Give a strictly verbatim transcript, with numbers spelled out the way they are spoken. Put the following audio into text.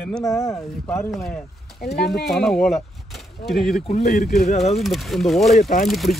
என்னன்னா இது பாருங்களேன், இது வந்து பனை ஓலை. இது இதுக்குள்ள இருக்கிறது, அதாவது இந்த இந்த ஓலையை தாங்கி பிடிக்க.